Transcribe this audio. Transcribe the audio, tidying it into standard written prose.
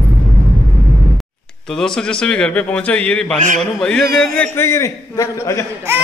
तो दोस्तों जैसे भी घर पे पहुंचा, ये रही भानु, भानु इधर देख, देख, देख, देख, आजा।